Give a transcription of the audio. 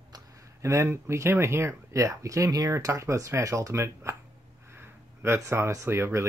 And then we came here, talked about Smash Ultimate. That's honestly a really